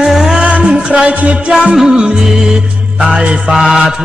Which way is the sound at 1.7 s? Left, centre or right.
Centre.